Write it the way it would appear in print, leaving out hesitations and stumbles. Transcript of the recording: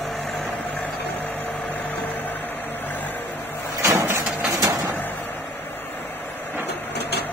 (no speech)